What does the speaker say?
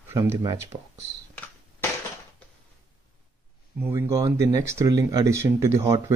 from the Matchbox. Moving on, the next thrilling addition to the Hot